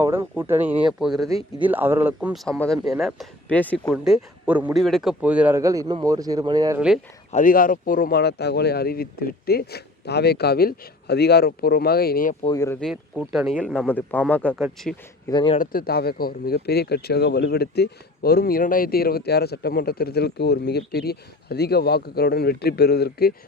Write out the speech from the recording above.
உடன் கூட்டணி இணையப் போகிறது. இதில் அவர்களுக்கும் சம்மதம் என பேசிக்கொண்டு ஒரு முடிவெடுக்கப் போகிறார்கள். இன்னும் ஒரு சிறு மணி நேரங்களில் அதிகாரப்பூர்வமான தகவலை அறிவித்துவிட்டு தவெகவில் அதிகாரப்பூர்வமாக இணையப் போகிறது கூட்டணியில் நமது பாமக கட்சி. இதனை அடுத்து தவெக ஒரு மிகப்பெரிய கட்சியாக வலுவெடுத்து வரும் 2026 சட்டமன்ற தேர்தலுக்கு ஒரு மிகப்பெரிய அதிக வாக்குகளுடன் வெற்றி பெறுவதற்கு.